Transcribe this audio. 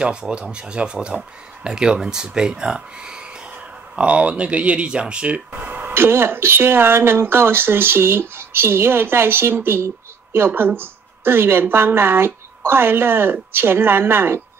孝佛童，小孝佛童，来给我们慈悲啊！好，那个业力讲师，学而能够实习，喜悦在心底，有朋自远方来，快乐钱难买。